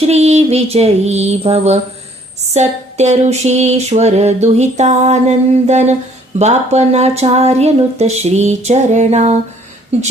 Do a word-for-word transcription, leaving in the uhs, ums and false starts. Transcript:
श्रीविजयी भव. सत्यऋषीश्वर दुहितानंदन बापनाचार्यनुत श्रीचरणा.